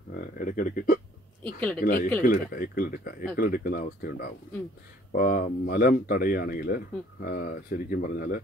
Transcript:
ഇടയ്ക്കിടയ്ക്ക് ഇക്കിളെടുക്കുന്ന അവസ്ഥയുണ്ടാവും. അപ്പോൾ മലം തടയുകയാണെങ്കിൽ ശരിക്കും പറഞ്ഞാൽ.